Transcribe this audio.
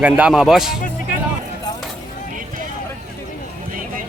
Ganda mga boss.